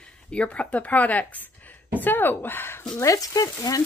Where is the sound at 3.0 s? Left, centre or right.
Left.